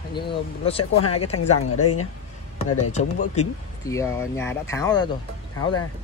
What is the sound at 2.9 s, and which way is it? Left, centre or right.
Speech, left.